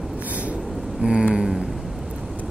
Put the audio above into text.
うん。